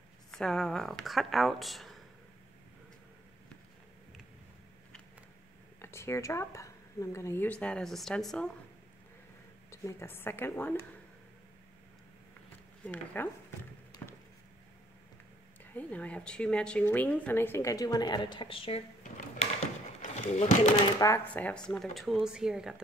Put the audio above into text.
So I'll cut out a teardrop, and I'm going to use that as a stencil to make a second one. There we go. Okay, now I have two matching wings, and I think I do want to add a texture. Look in my box, I have some other tools here. I got the